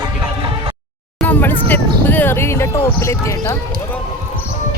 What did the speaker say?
നമ്മൾ സ്റ്റെപ്പ് കയറി ഇതിന്റെ ടോപ്പിലെത്തിയേട്ടോ.